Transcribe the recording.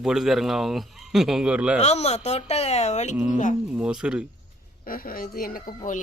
போலீஸ்காரங்களா உங்கள் ஊரில்? ஆமா, தொட்ட வலிக்கும்ல. மொசுறு. இது எனக்கு போலி.